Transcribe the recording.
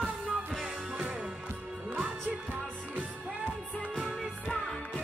Novembre, la città si spense in un istante.